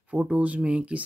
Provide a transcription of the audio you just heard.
Photos में किस।